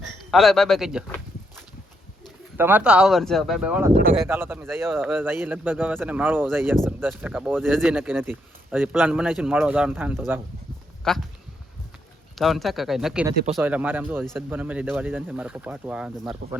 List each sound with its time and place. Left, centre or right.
0.3 s speech: centre
2.6 s speech: centre
3.9 s speech: right
4.3 s a man's voice: centre
11.0 s speech: centre
12.4 s a man's voice: centre